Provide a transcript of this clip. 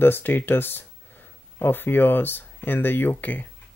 The status of yours in the UK.